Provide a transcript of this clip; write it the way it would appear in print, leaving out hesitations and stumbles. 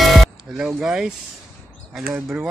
Hello guys. Hello everyone.